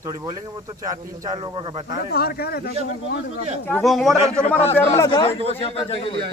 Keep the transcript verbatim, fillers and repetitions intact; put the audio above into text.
थोड़ी बोलेंगे, वो तो चार तीन चार लोगों का बता रहे हैं। वो गोंगवाड़ का चलो हमारा प्यार मिला था।